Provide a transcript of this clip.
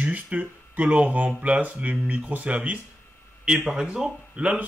Juste que l'on remplace le microservice. Et par exemple, là nous